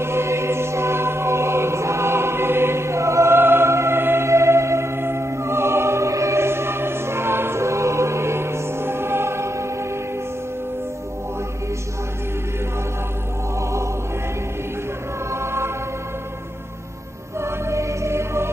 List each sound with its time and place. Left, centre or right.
0.0 s music: right
3.3 s music: right
13.6 s music: right
15.3 s music: right
17.4 s music: right